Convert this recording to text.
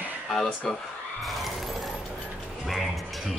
Alright, let's go. Round two.